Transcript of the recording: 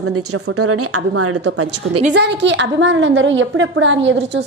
సంబంధించిన ఫోటోలని అభిమానులతో పంచుకుంది. నిజానికి అభిమానులందరూ ఎప్పుడెప్పుడు అని ఎదురు.